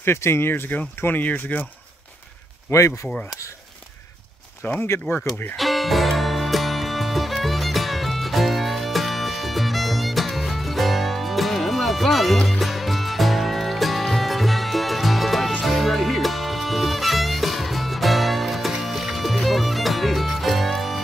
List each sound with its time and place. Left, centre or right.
0.0 s speech: left
2.7 s speech: left
4.6 s speech: left
5.0 s speech: centre
5.6 s music: centre